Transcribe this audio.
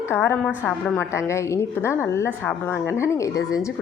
காரமாக சாப்பிட மாட்டாங்க, இனிப்பு தான் நல்லா சாப்பிடுவாங்கன்னா நீங்கள் இதை செஞ்சு.